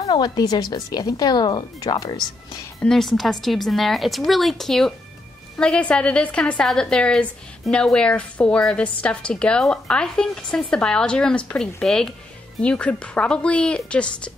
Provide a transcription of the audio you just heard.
Don't know what these are supposed to be. I think they're little droppers. And there's some test tubes in there. It's really cute. Like I said, it is kind of sad that there is nowhere for this stuff to go. I think since the biology room is pretty big, you could probably just